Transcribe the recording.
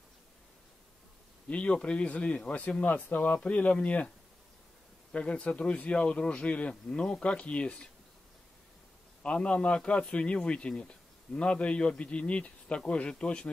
Ее привезли 18 апреля мне. Как говорится, друзья удружили. Ну, как есть. Она на акацию не вытянет. Надо ее объединить с такой же точной.